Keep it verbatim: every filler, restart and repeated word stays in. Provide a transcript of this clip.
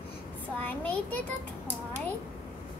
So I made it a toy.